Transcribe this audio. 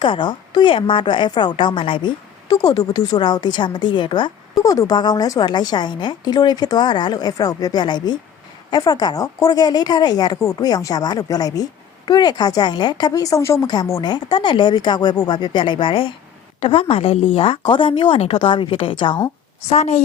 ကတော့သူ့ရဲ့အမအတွက် Alfred ကိုတောင်းပန်လိုက်ပြီးသူ့ကိုယ်သူဘသူဆိုတာကိုသေချာမသိတဲ့အတွက်သူ့ကိုယ်သူဘာကောင်လဲဆိုတာလိုက်ရှာရင်လည်းဒီလိုတွေဖြစ်သွားရတာလို့ Alfred ကိုပြောပြလိုက်ပြီး Alfred ကတော့ကိုတကယ်လေးထားတဲ့အရာတခုကိုတွေ့အောင်ရှာပါလို့ပြောလိုက်ပြီးတွေ့တဲ့အခါကျရင်လည်းထပ်ပြီးအဆုံးရှုံးမခံဖို့နဲ့အသက်နဲ့လဲပြီးကာကွယ်ဖို့ပါပြောပြလိုက်ပါတယ်။တစ်ဖက်မှာလည်းလီယာဂေါ်တန်မျိုးကနေထွက်သွားပြီဖြစ်တဲ့အကြောင်းစာနေ။